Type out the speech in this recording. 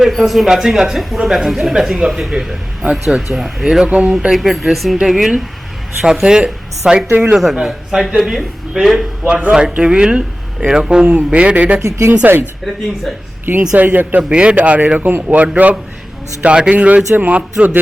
এখানে সঙ্গে ম্যাচিং আছে, পুরো ম্যাচিং, ম্যাচিং আপনি পেয়ে যাবেন। আচ্ছা, এরকম টাইপের ড্রেসিং টেবিল, সাথে সাইড টেবিলও থাকবে। Side table, bed, wardrobe. Side table, এরকম বেড। এটা কি কিং সাইজ? এটা king size. King size একটা বেড আর এরকম ওয়ার্ড্রপ। স্টার্টিং রয়েছে মাত্র।